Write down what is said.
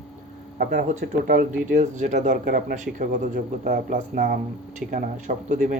আপনার হচ্ছে total details যেটা দরকার, আপনার শিক্ষাগত যোগ্যতা প্লাস নাম, ঠিকানা সব তো দেবেন।